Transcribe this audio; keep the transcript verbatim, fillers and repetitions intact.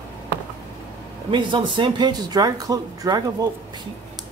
That means it's on the same page as Dragavolt, Dragavolt P.